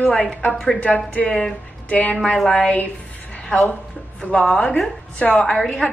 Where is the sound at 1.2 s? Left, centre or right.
Centre.